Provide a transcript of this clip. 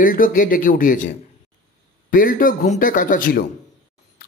পেল্টোকে ডেকে উঠিয়েছে। পেল্টো ঘুমটা কাঁচা ছিল।